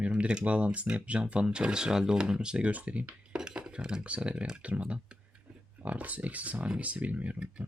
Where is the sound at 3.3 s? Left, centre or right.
Right.